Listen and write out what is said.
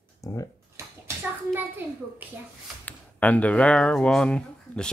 Nee. Ja, ik zag hem net in het boekje. And the rare one, the